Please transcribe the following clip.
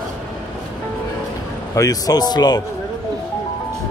Are you so slow?